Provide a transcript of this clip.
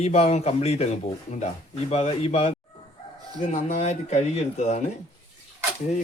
ഈ ഭാഗം കംപ്ലീറ്റ് അങ്ങ് പോകും. കണ്ടാ? ഈ ഭാഗം ഇത് നന്നായിട്ട് കഴുകിയെടുത്തതാണ്. ഇത്.